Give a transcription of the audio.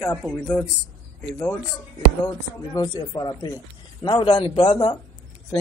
Up without FRP. Now done, brother.